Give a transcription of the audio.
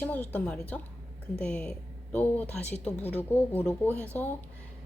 심어줬단 말이죠. 근데 또 다시 또 무르고 무르고 해서.